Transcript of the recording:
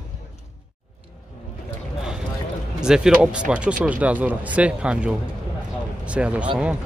Зефира Опус бачо, солаш 2003, 53 000 сомон.